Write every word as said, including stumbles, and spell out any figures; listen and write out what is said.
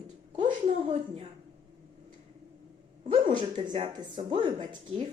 Кожного дня. Ви можете взяти з собою батьків.